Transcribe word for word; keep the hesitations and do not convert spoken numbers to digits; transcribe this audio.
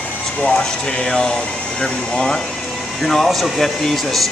Squash tail, whatever you want. You're gonna also get these as